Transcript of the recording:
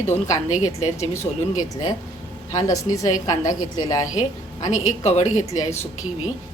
दोन कांदे घेतले आहेत जे मी सोलून घेतले आहेत. हा लसणीचा एक कांदा घेतलेला आहे आणि एक कवड घेतली आहे सुकी मी.